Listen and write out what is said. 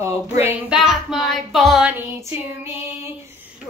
Oh, bring back my Bonnie to me.